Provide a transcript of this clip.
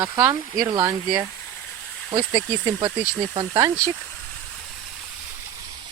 Хан, Ірландія. Ось такий симпатичний фонтанчик.